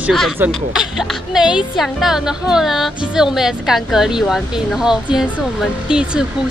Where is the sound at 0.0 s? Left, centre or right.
Centre.